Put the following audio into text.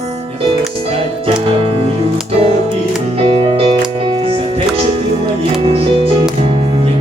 Я просто дякую тобі за те, що ти в моєму житті. Я